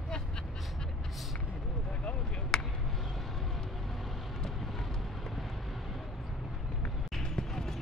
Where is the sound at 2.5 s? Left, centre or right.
Centre.